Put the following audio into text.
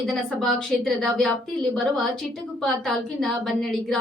ವಿಧಾನಸಭಾ ಕ್ಷೇತ್ರದ ವ್ಯಾಪ್ತಿಯಲ್ಲಿ ಬರುವ ಚಿಟ್ಟಗುಪ್ಪ ತಾಲೂಕಿನ ಬನ್ನಳಿ.